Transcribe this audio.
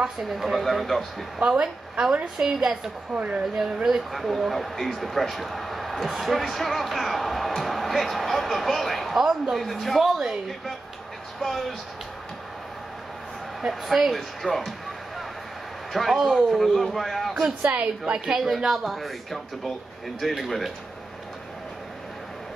Crossing Robert Lewandowski. Well, I want to show you guys the corner. They're really cool. Help ease the pressure. He's got his shot off now. Hit on the volley. On the volley. Exposed. Let's see. Strong. Oh, good save by Keylor Navas. Very comfortable in dealing with it.